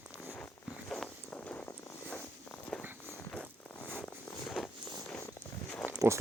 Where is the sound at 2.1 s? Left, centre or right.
Centre.